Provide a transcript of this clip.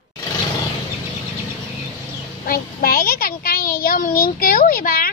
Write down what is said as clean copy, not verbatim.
Mày bẻ cái cành cây này vô mình nghiên cứu đi ba.